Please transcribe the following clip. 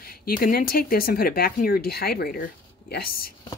You can then take this and put it back in your dehydrator. Yes.